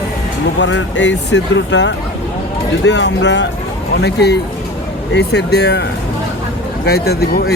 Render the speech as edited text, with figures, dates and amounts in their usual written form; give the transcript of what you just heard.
লোপারের এই ছিদ্রটা যদিও আমরা অনেকেই এই সাইড দিয়ে গাইতে দিব, এই।